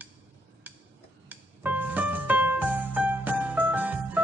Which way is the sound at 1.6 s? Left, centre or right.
Right.